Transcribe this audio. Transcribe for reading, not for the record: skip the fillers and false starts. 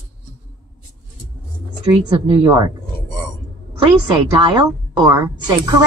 Streets of New York. Oh, wow. Please say dial or say correct.